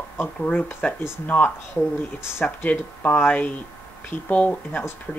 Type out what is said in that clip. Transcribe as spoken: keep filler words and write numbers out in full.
A group that is not wholly accepted by people, and that was pretty.